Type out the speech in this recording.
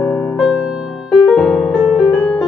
(no speech)